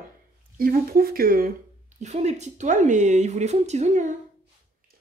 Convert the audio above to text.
Ils vous prouvent que ils font des petites toiles, mais ils vous les font petits oignons.